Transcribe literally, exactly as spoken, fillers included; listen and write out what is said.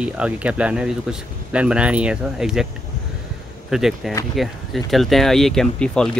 आगे क्या प्लान है, अभी तो कुछ प्लान बनाया नहीं है ऐसा एग्जैक्ट, फिर देखते हैं। ठीक है, चलते हैं, आइए केम्प्टी फॉल की।